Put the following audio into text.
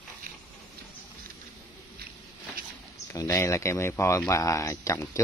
Còn đây là cây mai phôi mà trồng trước.